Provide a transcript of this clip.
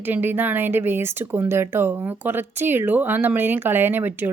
ഇതാണ് അതിന്റെ വേസ്റ്റ് കൊന്ത് കേട്ടോ. കുറച്ചേ ഉള്ളൂ, അത് നമ്മളിനി കളയാനേ പറ്റുള്ളൂ.